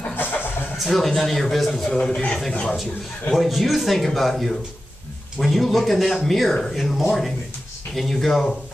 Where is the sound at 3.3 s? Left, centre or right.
Centre.